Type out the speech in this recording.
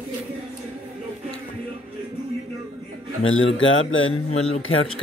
My little goblin, my little couch.